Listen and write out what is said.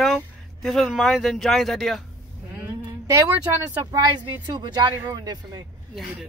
This was mine and Johnny's idea. They were trying to surprise me too, but Johnny ruined it for me. Yeah, he did.